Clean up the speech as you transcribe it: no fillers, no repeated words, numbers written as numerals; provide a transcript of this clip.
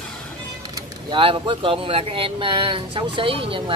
Rồi và cuối cùng là cái em xấu xí nhưng mà.